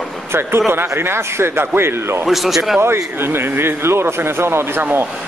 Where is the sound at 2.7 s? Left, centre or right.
Right.